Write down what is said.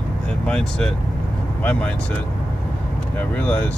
And mindset, my mindset, I realized.